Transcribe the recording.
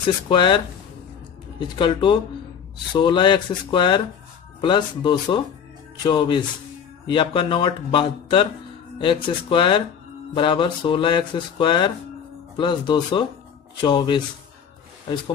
Square equal to 16x square plus 224। ये आपका 9 8 72 x square बराबर 16x square plus 224। इसको।